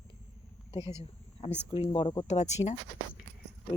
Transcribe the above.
দেখেছো, আমি স্ক্রিন বড় করতে পারছি না।